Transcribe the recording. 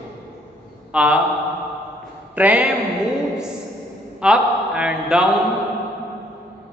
A tram moves up and down.